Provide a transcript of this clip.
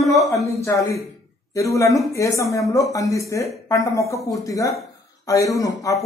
అందించాలి? ఎరువులను ఏ సమయంలో అందిస్తే పంట మొక్క పూర్తిగా ఆ ఎరువును, ఆ